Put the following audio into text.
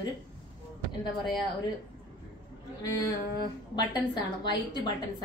ഒരു എന്താ പറയുക, ഒരു ബട്ടൺസ് ആണ്, വൈറ്റ് ബട്ടൺസ്.